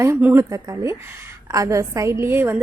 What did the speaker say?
3 தக்காளி. அதை சைட்லேயே வந்து.